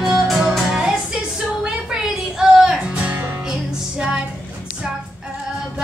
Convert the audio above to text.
This is who we really are. Inside, talk about.